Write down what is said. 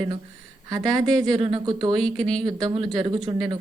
హదదెజెరునకు తోయికిని యుద్ధములు జరుగుచుండెను.